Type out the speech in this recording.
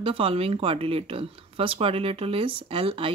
The following quadrilateral. First quadrilateral is